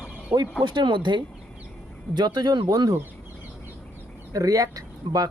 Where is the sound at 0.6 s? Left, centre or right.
Right.